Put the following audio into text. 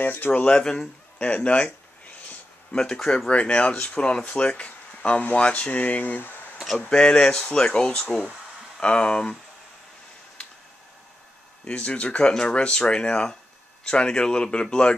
After 11 at night. I'm at the crib right now. Just put on a flick. I'm watching a badass flick, old school. These dudes are cutting their wrists right now, trying to get a little bit of blood.